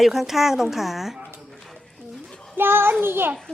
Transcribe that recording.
อยู่ข้างๆตรงขา แล้วอันนี้